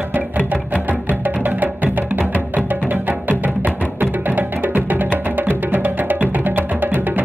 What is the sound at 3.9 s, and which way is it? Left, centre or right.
Music, right.